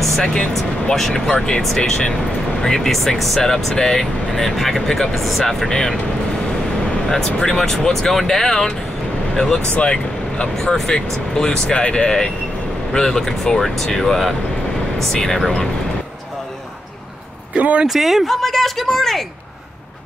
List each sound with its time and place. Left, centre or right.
0.0 s speech: centre
2.6 s speech: centre
5.7 s speech: centre
7.1 s speech: centre
9.8 s speech: centre
10.5 s speech: centre
17.6 s speech: right
17.8 s speech: centre